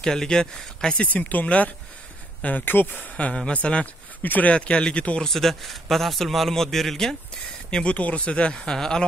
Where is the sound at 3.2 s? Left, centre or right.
Left.